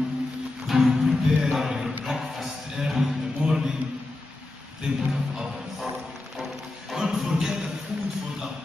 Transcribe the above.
When you prepare your breakfast early in the morning, think of others. Don't forget the food for the